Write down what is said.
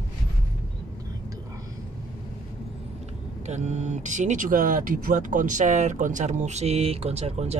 Nah, itu. Dan di sini juga dibuat konser, konser musik, konser-konser.